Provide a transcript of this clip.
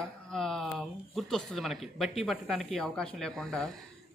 గుర్తొస్తుంది మనకి, బట్టి పట్టడానికి అవకాశం లేకుండా.